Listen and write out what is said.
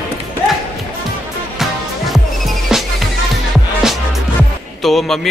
तो मम्मी।